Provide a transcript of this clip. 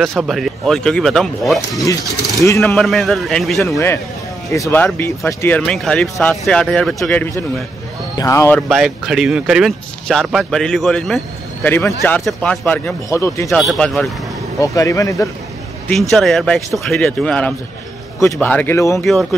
सब भर। और क्योंकि बताऊँ बहुत huge huge number में इधर एडमिशन हुए हैं इस बार भी। फर्स्ट ईयर में ही खाली 7 से 8 हज़ार बच्चों के एडमिशन हुए हैं यहाँ। और बाइक खड़ी हुई है करीबन 4-5 बरेली कॉलेज में, करीबन 4 से 5 पार्किंग बहुत होती हैं, 4 से 5 पार्किंग। और करीबन इधर 3-4 हज़ार बाइक्स तो खड़ी रहती हुई आराम से, कुछ बाहर के लोगों की और कुछ।